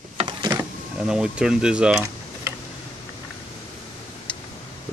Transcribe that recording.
And then we turn this.